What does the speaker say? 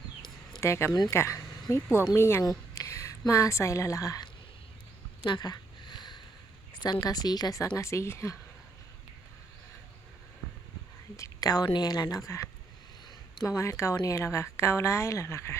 แต่ก็มันก็มีปลวกมีหยังมาอาศัยแล้วล่ะค่ะ นะคะ สังกะสีกับสังกะสีเก่าแน่แล้วเนาะค่ะ มาว่าเก่าแน่แล้วค่ะ เก่าหลายแล้วล่ะค่ะ